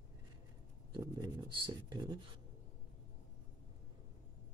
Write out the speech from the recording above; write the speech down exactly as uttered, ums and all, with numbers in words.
Do meio sempre, né?